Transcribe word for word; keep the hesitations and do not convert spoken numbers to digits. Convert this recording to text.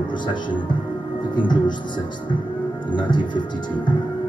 Procession for King George the Sixth in nineteen fifty-two.